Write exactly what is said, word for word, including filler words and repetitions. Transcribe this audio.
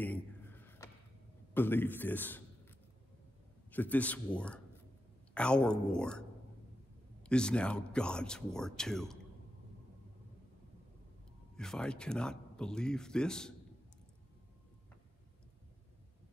Believe this, that this war, our war, is now God's war too. If I cannot believe this,